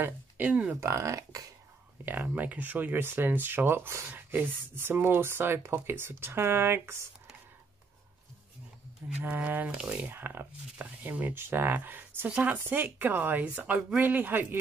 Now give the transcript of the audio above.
And in the back, yeah, making sure you're Iselyn's shop, is some more side pockets with tags. And then we have that image there. So that's it, guys. I really hope you